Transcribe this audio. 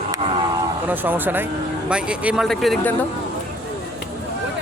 কোনো সমস্যা নাই। ভাই, এই মালটা একটু এদিক দেন তো।